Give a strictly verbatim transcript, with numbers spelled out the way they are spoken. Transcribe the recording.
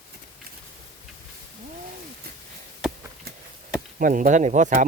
มันบ่ทันได้พอสาม